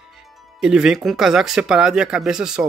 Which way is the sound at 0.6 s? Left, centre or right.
Centre.